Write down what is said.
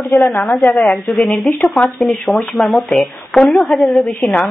জেলার নানা জায়গায় একযোগে নির্দিষ্ট 5 মিনিট সময়সীমার মধ্যে 15,000-এরও বেশি নানা।